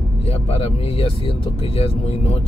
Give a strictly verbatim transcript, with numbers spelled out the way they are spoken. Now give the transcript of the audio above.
Ya para mí ya siento que ya es muy noche.